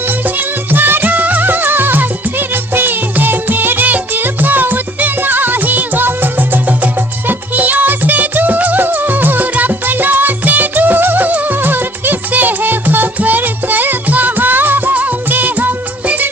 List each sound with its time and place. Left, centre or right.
0.7 s music: right